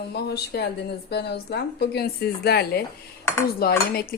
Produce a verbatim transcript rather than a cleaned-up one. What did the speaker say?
Kanalıma hoş geldiniz. Ben Özlem. Bugün sizlerle buzluğa yemeklik